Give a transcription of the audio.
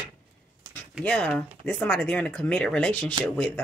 Yeah, there's somebody they're in a committed relationship with, though.